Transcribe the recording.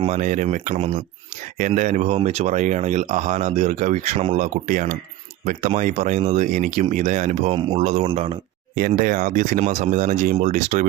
മാനേജരെയും വെക്കണമെന്ന്. എന്റെ അനുഭവം വെച്ച് പറയുകയാണെങ്കിൽ അഹാന ദീർഘവീക്ഷണമുള്ള കുട്ടിയാണ്. വ്യക്തമായി പറയുന്നത് എനിക്കും ഇതേ അനുഭവം ഉള്ളതുകൊണ്ടാണ്. എന്റെ ആദ്യ സിനിമ സംവിധാനം ചെയ്യുമ്പോൾ.